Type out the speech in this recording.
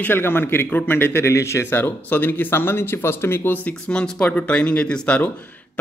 అఫీషియల్గా మనకి రిక్రూట్మెంట్ అయితే రిలీజ్ చేశారు. సో దీనికి సంబంధించి ఫస్ట్ మీకు 6 మంత్స్ పాటు ట్రైనింగ్ అయితే ఇస్తారు.